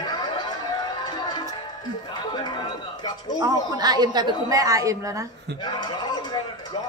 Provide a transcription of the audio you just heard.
อ๋อคุณ RM กลายเป็นคุณแม่ RM แล้วนะ